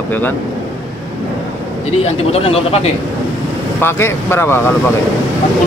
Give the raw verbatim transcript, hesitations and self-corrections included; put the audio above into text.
Ya kan? Jadi anti bocornya nggak usah pakai. Pakai berapa kalau pakai? empat puluh.